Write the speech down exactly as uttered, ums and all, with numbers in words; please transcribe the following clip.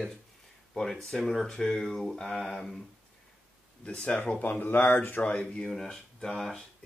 But it's similar to um, the setup on the large drive unit that.